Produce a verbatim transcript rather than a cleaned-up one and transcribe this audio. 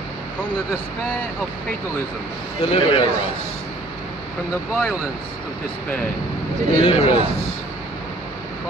From the despair of fatalism. Deliver us. From the violence of despair. Deliver us.